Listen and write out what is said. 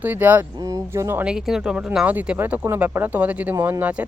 দেওয়ার জন্য অনেকে কিন্তু টমেটো নাও দিতে পারে, তো কোনো ব্যাপার না, তোমাদের যদি মন না চায়।